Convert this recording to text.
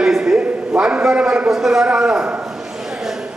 ఇస్తే వాని ద్వారా మనకు వస్తుందా రాదా?